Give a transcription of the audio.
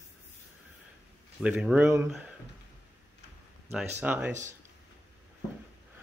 Living room, nice size.